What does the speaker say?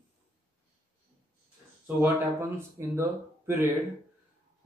So what happens in the period?